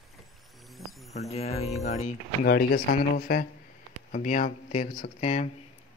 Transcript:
और जो है ये गाड़ी का सनरूफ है, अभी आप देख सकते हैं।